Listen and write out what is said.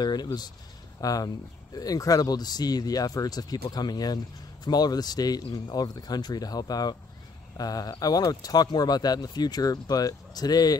And it was incredible to see the efforts of people coming in from all over the state and all over the country to help out. I want to talk more about that in the future, but today